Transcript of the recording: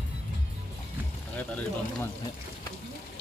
Kita lihat ada di kolam renang ya.